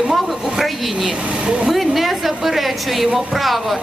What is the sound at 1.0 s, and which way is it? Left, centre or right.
Vehicle, right.